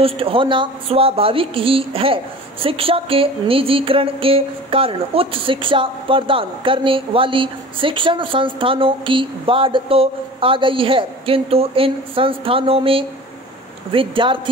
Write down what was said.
होना स्वाभाविक ही है। शिक्षा के निजीकरण के कारण उच्च शिक्षा प्रदान करने वाली शिक्षण संस्थानों की बाढ़ तो आ गई है, किंतु इन संस्थानों में विद्यार्थी।